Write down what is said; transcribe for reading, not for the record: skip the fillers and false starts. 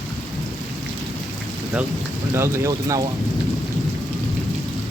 ढग ढग हे होतं ना.